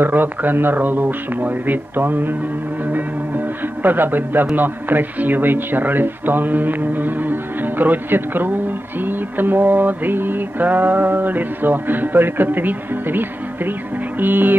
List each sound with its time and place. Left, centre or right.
0.0 s a man's voice: right